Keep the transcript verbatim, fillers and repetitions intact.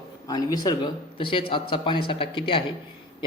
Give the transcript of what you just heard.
आणि विसर्ग तसेच आजचा पाणीसाठा किती आहे.